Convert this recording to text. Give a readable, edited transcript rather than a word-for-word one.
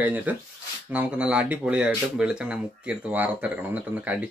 കഴിഞ്ഞിട്ട് നമുക്ക് നല്ല അടിപൊളിയായിട്ട് വെളിച്ചെണ്ണ മുക്കിയെടുത്ത് വറുത്തെടുക്കണം. എന്നിട്ടൊന്ന്.